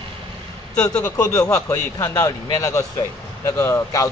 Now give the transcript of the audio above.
这个刻度的话，可以看到里面那个水那个高。